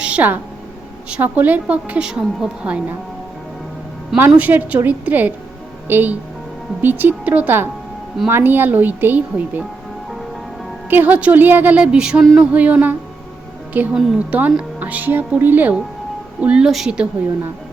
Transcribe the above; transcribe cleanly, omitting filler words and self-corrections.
তপস্যা সকলের পক্ষে সম্ভব হয় না। মানুষের চরিত্রের এই বিচিত্রতা মানিয়া লইতেই হইবে। কেহ চলিয়া গেলে বিষণ্ণ হইও না, কেহ নূতন আসিয়া পড়িলেও উল্লসিত হইও না।